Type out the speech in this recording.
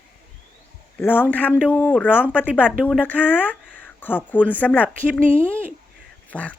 ลองทำดูลองปฏิบัติดูนะคะ ขอบคุณสำหรับคลิปนี้ ฝาก